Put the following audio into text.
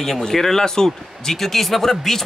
मुझे। केरला सूट। जी, क्योंकि इसमें पूरा बीच।